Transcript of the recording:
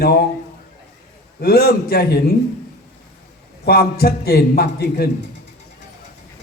น้อง เริ่มจะเห็น ความชัดเจนมากยิ่งขึ้น